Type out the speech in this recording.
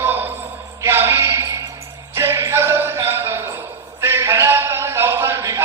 की आम्ही जे विकासाचं काम करतो ते खऱ्या अर्थानं गावचा विकास.